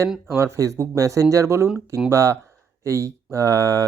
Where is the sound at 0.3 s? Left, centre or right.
Right.